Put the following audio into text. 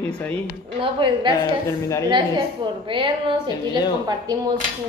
Ahí. No, pues gracias. Gracias por vernos y aquí les compartimos.